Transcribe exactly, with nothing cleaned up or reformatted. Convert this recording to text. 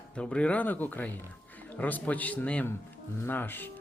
Добрий ранок, Україна! Розпочнемо наш